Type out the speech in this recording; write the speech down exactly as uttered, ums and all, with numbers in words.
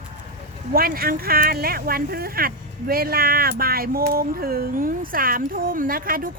วันอังคารและวันพฤหัสเวลาบ่ายโมงถึงสามทุ่มนะคะทุก